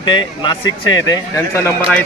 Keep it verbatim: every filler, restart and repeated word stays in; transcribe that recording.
ते नाशिकचे येते, त्यांचा नंबर आहे.